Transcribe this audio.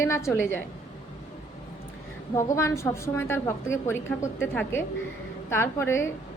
না চলে যায়। ভগবান সবসময় তার ভক্তকে পরীক্ষা করতে থাকে। তারপরে।